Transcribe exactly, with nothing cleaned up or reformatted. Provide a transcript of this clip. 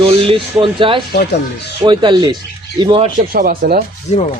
চল্লিশ পঞ্চাশ পঁয়তাল্লিশ। পঁয়তাল্লিশ। ইমো হোয়াটসঅ্যাপ সব আছে না? জি মামা।